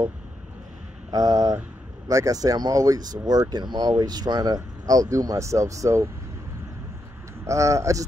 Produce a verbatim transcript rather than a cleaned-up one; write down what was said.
Uh, like I say, I'm always working. I'm always trying to outdo myself. So uh, I just